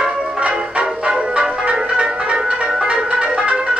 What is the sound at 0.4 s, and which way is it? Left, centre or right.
Music, right.